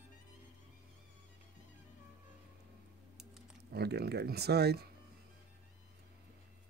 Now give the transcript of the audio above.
Again, get inside.